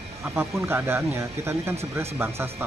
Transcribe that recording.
Apapun keadaannya, kita ini kan sebenarnya sebangsa.